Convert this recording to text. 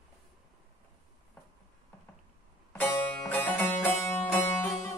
(no speech)